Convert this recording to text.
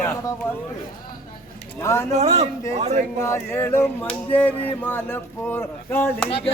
ഞാനും നിന്റെ ചെങ്ങായേളും മഞ്ചേരി മലപ്പുറം കളി.